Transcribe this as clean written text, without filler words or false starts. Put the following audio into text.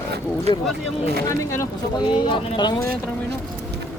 Cooler. Kasi yung aming ano, Parang mo yan, parang mo yun.